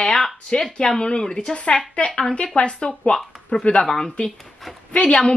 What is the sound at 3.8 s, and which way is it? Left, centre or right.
Speech, centre.